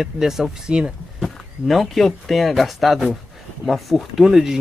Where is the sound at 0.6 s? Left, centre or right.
Centre.